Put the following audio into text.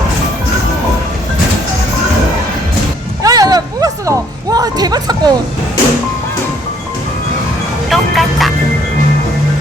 야야야, 뽑았어 나. 와, 대박 사건. 똑같다.